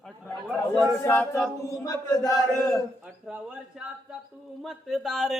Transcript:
18 वर्षाचा तू मतदार. 18 वर्षाचा तू मतदार.